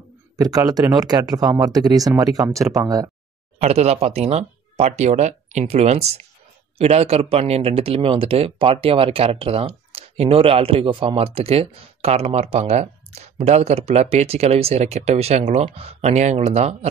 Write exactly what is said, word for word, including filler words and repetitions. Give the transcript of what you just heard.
பிற்காலத்தில் இன்னொரு character form ஆகிறதுக்கு ரீசன் மாதிரி காமிச்சிருப்பாங்க. அடுத்ததாக பார்த்தீங்கன்னா பாட்டியோட இன்ஃப்ளூயன்ஸ். விடாத கருப்பு அந்நியன் ரெண்டுத்துலேயுமே வந்துட்டு பாட்டியாக வர கேரக்டர் தான் இன்னொரு alter ego form ஆகிறதுக்கு காரணமாக இருப்பாங்க. விடாத கருப்பில் பேச்சு கிளவி செய்கிற கெட்ட விஷயங்களும் அநியாயங்களும் தான்.